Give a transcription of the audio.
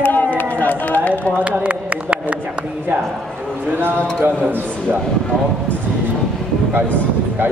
谢谢老师，来，柏豪教练简短的讲评一下。我觉得他表演得很自然，然后自己改。